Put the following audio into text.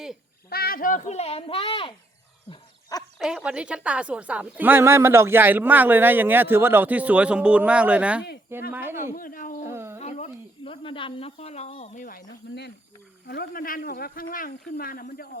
ตาเธอคือแหลมแท้ เอ๊ะวันนี้ฉันตาสวดสามที ไม่มันดอกใหญ่มากเลยนะ อย่างเงี้ยถือว่าดอกที่สวยสมบูรณ์มากเลยนะ เห็นไหมนี่ มืดเอารถมาดันนะเพราะเราออกไม่ไหวเนาะมันแน่นเอารถมาดันออกแล้วข้างล่างขึ้นมาน่ะมันจะออก